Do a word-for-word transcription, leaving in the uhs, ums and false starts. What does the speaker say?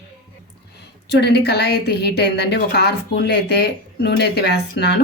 చూడండి, కళాయి అయితే హీట్ అయిందండి. ఒక ఆరు స్పూన్లు అయితే నూనె అయితే వేస్తున్నాను.